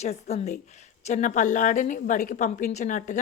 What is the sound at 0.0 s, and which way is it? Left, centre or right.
A woman's voice, left.